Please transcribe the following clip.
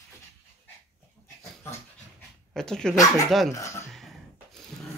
I thought you guys are done.